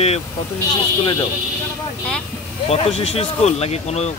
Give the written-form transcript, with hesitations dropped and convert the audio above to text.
পথ শিশু স্কুলে যাও? হ্যাঁ। পথ শিশু স্কুল নাকি কোনো?